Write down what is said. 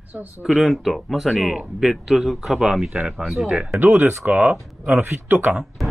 そうそう。くるんと、まさにベッドカバーみたいな感じで。どうですか、フィット感。